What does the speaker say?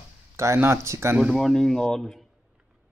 Kainaat chicken. Good morning all.